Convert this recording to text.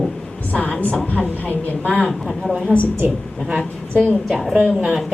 สารสัมพันธ์ไทยเมียนมา 2557 นะคะ ซึ่งจะเริ่มงาน